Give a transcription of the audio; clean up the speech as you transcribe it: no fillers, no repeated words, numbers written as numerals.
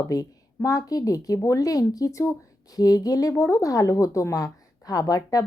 মাকে ডেকে বললেন, কিছু খেয়ে গেলে বড় ভালো হতো মা, খাবারটা।